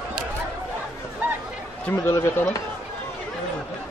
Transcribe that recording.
Idziemy do Lewiatana?